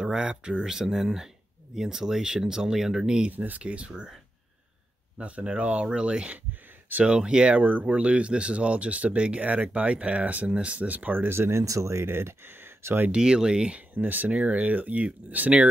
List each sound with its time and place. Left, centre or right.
0.0 s speech: centre
3.3 s speech: right
5.2 s speech: right
11.2 s speech: right
12.1 s speech: right
13.1 s speech: centre
13.7 s speech: right